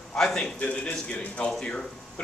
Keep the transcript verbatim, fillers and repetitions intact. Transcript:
I think that it is getting healthier, but